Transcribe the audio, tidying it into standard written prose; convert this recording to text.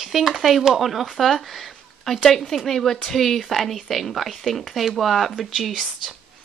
I think they were on offer. I don't think they were two for anything, but I think they were reduced.